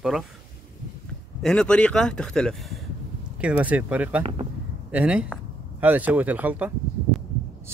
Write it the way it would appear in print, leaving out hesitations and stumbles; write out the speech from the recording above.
طرف. هنا طريقة تختلف. كيف بسوي الطريقة؟ هنا هذا سويت الخلطة.